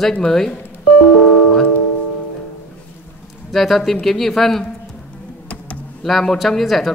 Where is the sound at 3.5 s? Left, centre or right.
Centre.